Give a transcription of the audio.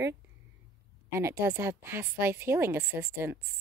And it does have past life healing assistance.